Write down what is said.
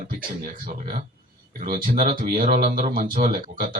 అనిపించింది యాక్చువల్గా. ఇక్కడ వచ్చిన తర్వాత విఆర్ వాళ్ళందరూ మంచి వాళ్ళే. ఒక.